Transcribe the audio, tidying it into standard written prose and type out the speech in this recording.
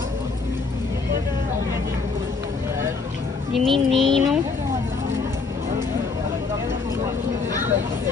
De menino.